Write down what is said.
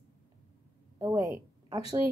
Oh wait, actually.